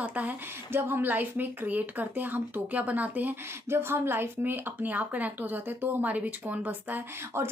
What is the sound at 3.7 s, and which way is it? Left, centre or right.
A woman's voice, right.